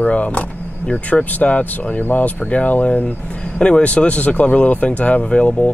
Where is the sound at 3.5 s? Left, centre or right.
Centre.